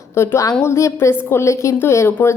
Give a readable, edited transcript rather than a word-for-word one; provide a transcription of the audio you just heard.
তো একটু আঙুল দিয়ে প্রেস করলে কিন্তু এর উপরে।